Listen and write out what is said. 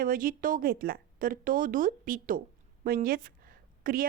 ऐवजी तो घेतला तर तो दूध पितो, म्हणजेच क्रिया.